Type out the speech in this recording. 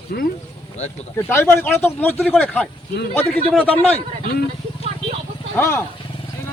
Driver ওরা তো মজদুরি করে খায়, ওদের কি জীবনের দাম নাই? হ্যাঁ।